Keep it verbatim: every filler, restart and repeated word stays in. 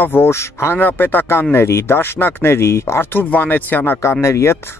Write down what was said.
որ հանրապետականների, դաշնակների, Արթուր Վանեցյանականների հետ։